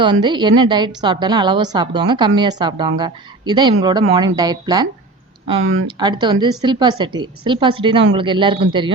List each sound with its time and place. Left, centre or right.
0.0 s a woman's voice: centre
5.5 s speech: right
6.0 s a woman's voice: centre